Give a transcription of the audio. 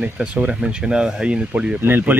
Estas obras mencionadas ahí en el polideportivo. En el